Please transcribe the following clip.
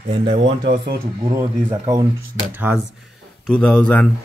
And I want also to grow this account that has 2000.